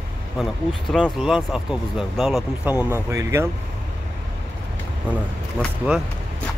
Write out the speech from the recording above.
Mana Uztrans Lans avtobuslar davlatimiz tomonidan qo'yilgan. Mana Moskva.